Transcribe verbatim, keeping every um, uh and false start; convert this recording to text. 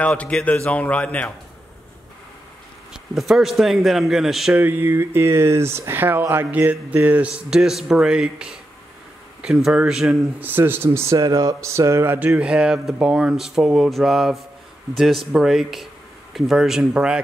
How to get those on right now. The first thing that I'm gonna show you is how I get this disc brake conversion system set up. So I do have the Barnes four-wheel drive disc brake conversion bracket.